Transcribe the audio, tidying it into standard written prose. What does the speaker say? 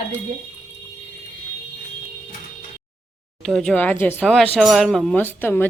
તો જો આજે સવાર સવારમાં મસ્ત.